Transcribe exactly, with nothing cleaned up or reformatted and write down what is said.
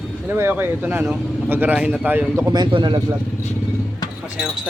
Anyway, okay, ito na, no. Nakagarahin na tayo. Yung dokumento na laglag. Pa-xerox.